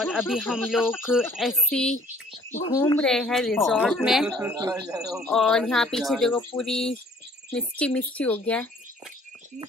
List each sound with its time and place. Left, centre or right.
0.0 s speech: centre